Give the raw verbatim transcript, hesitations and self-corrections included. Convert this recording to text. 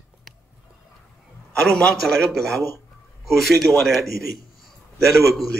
Anuu maanta laga bilaabo koofiyadii waa naga dhiibay, leana waa guulay.